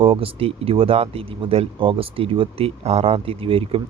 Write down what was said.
August 20-ാം തീയതി മുതൽ August 26-ാം തീയതി വരെയും.